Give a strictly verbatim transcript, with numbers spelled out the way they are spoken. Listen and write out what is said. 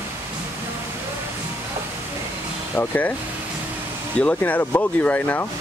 Okay. You're looking at a bogey right now.